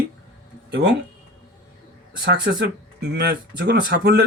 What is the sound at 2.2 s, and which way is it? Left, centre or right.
Speech, right.